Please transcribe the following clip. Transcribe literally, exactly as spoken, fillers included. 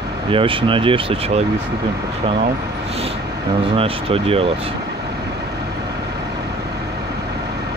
Я очень надеюсь, что человек действительно профессионал, и он знает, что делать.